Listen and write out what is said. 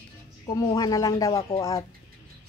Kumuha na lang daw ako at